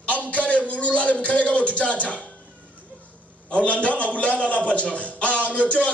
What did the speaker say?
Amukale mululale mukhale kabotu tata. Awulandanga kulala lapha jaha. Ah, notewa.